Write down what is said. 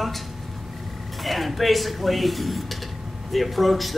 And basically, the approach